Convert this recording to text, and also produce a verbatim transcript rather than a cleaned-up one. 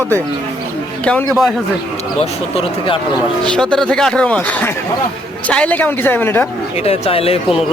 মধ্যে কেমন কি বয়স আছে? বয়স সতেরো থেকে আঠারো মাস। সতেরো থেকে আঠারো মাস। চাইলে কেমন কি চাইবেন এটা? এটা চাইলে পনেরো।